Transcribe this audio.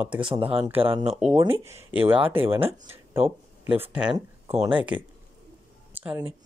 එක සඳහන් කරන්න ඕනි ඒ ඔයාට එවන top left hand corner එකේ. හරිනේ.